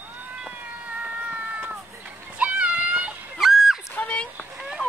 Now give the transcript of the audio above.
It's coming.